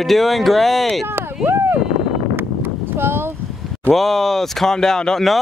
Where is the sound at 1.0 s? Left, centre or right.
Right.